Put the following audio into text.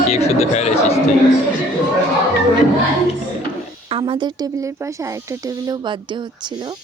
Cake শুদ্ধ খাই রয়েছিস তুই। আমাদের টেবিলের পাশে আরেকটা টেবিলেও বার্থডে হচ্ছিল।